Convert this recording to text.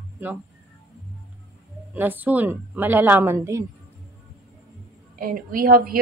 No? Na soon, malalaman din. And we have here